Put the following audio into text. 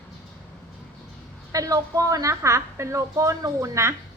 เป็นโลโก้นะคะ เป็นโลโก้นูนนะ